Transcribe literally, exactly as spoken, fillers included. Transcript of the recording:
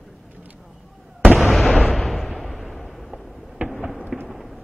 (no speech)